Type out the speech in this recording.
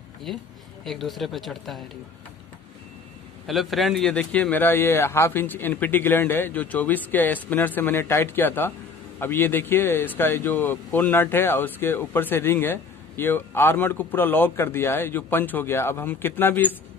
ये एक दूसरे पर चढ़ता है ring. Hello friend, ये देखिए मेरा ये half inch NPT gland है जो 24 के स्पिनर से मैंने टाइट किया था। अब ये देखिए इसका जो कोन नट है और उसके ऊपर से रिंग है, ये आर्मर को पूरा लॉक कर दिया है, जो पंच हो गया। अब हम कितना भी इस